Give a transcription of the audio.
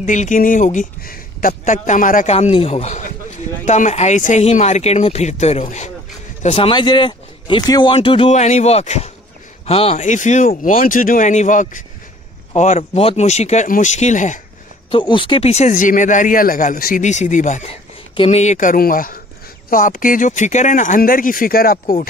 दिल की नहीं होगी तब तक तुम्हारा काम नहीं होगा, तुम ऐसे ही मार्केट में फिरते रहोगे। तो समझ रहे, if you want to do any work, हाँ, if you want to do any work और बहुत मुश्किल है तो उसके पीछे जिम्मेदारियां लगा लो। सीधी सीधी बात है कि मैं ये करूँगा, तो आपके जो फिक्र है ना, अंदर की फिक्र आपको उठा।